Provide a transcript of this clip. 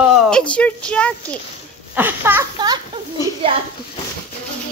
It's your jacket. Yeah.